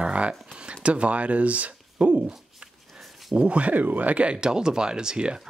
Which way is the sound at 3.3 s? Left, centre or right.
Right.